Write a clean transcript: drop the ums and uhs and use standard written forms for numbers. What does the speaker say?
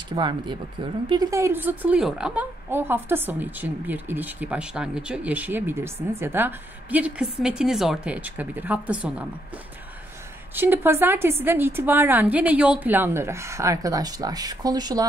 Var mı diye bakıyorum. Birine el uzatılıyor ama o hafta sonu için bir ilişki başlangıcı yaşayabilirsiniz ya da bir kısmetiniz ortaya çıkabilir hafta sonu ama. Şimdi pazartesiden itibaren gene yol planları arkadaşlar. Konuşulan